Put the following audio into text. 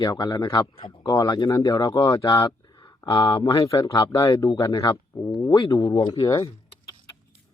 กี่ยวกันแล้วนะครับ ครับผม ก็หลังจากนั้นเดี๋ยวเราก็จะ มาให้แฟนคลับได้ดูกันนะครับโอ้ยดูรวงพี่เอ้ย